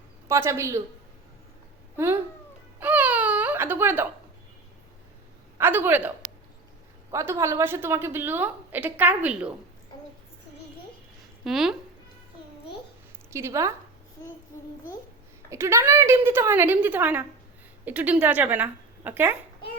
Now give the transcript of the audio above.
পচা বিল্লু। হুম, আদর করে দাও, আদর করে দাও। কত ভালোবাসে তোমাকে বিল্লু। এটা কার বিল্লু? হুম, কি দিবা? একটু না না, ডিম দিতে হয় না, ডিম দিতে হয় না, একটু ডিম দেওয়া যাবে না। ওকে।